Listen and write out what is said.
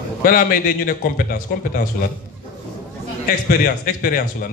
Balaa may dee ñu ne compétence, compétence su lan? Expérience, expérience su lan?